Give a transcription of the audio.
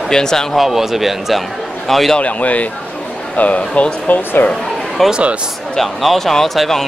圆山花博这边这样，然后遇到两位cosers 这样，然后想要采访。